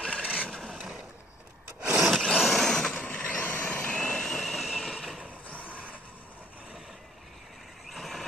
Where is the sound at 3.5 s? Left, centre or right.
Left.